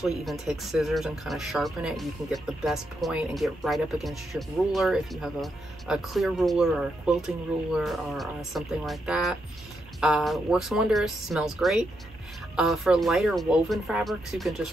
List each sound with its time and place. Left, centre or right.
0.0 s speech: centre
7.8 s speech: centre